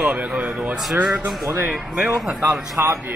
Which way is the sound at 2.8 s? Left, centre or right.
Right.